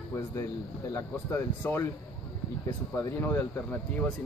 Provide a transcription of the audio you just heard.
Pues de la Costa del Sol, y que su padrino de Alternativas y